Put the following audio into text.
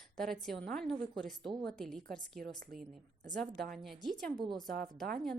Та раціонально використовувати лікарські рослини. Завдання. Дітям було завдання.